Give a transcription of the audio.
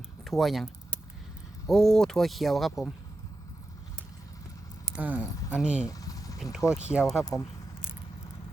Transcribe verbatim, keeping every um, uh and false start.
ถั่วหยัง โอ้ถั่วเขียวครับผม อ่าอันนี้เป็นถั่วเขียวครับผม